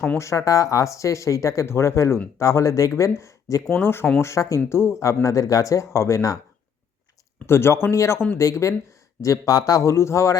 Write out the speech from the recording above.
সমস্যাটা আসছে সেইটাকে ধরে ফেলুন, তাহলে দেখবেন যে কোনো সমস্যা কিন্তু আপনাদের গাছে হবে না। তো যখনই এরকম দেখবেন যে পাতা হলুদ হওয়ার